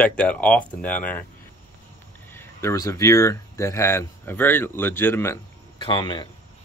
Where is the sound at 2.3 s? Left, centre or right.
Centre.